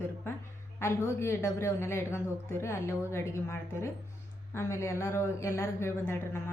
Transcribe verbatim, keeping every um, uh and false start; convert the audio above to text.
ಅಲ್ಲಿ ಹೋಗಿ ಡಬ್ರಿ ಅವನ್ನೆಲ್ಲ ಇಟ್ಕೊಂಡು ಹೋಗ್ತೀವಿ ರೀ. ಅಲ್ಲೇ ಹೋಗಿ ಅಡುಗೆ ಮಾಡ್ತೀವಿ ರೀ. ಆಮೇಲೆ ಎಲ್ಲರೂ ಎಲ್ಲರಿಗೂ ಹೇಳಿ ಬಂದಾಳ್ರಿ ನಮ್ಮ.